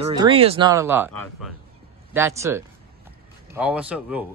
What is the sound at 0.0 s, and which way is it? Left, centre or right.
Speech, centre.